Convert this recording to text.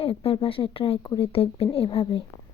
একবার বাসায় ট্রাই করে দেখবেন এভাবে।